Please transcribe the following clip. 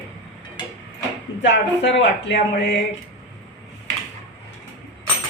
जाडसर वाटल्यामुळे.